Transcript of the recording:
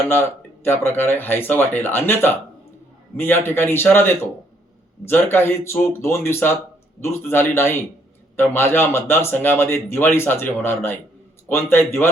त्या प्रकारे हायसं वाटेल. अन्यथा मी या ठिकाणी इशारा देतो, जर काही चूक 2 दिवसात दुरुस्त झाली नाही तर माझ्या मतदारसंघामध्ये दिवाळी साजरी होणार नाही. कोणताही दिवा.